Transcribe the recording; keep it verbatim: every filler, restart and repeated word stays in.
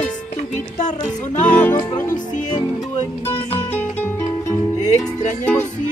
Tu guitarra sonado produciendo en mí extraña emoción.